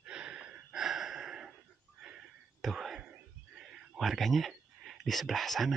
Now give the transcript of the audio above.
Tuh, warganya di sebelah sana.